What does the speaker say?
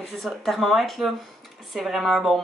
C'est ça, thermomètre là, c'est vraiment un bon.